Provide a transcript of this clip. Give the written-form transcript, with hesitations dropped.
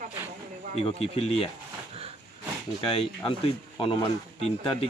Ego kiphilliya. Hingkai amtwi onuman tinta dik.